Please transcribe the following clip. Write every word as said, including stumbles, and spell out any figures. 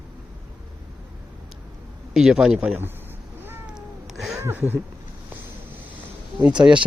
Idzie pani po nią. I co jeszcze?